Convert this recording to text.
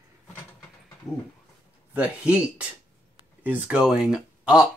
Ooh. The heat is going up.